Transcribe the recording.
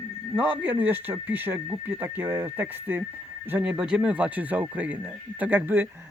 No, wielu jeszcze pisze głupie takie teksty, że nie będziemy walczyć za Ukrainę. Tak jakby.